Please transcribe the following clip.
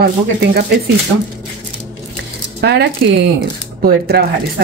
Algo que tenga pesito para que poder trabajar esta.